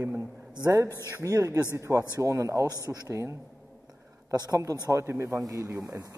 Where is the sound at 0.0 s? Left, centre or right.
Right.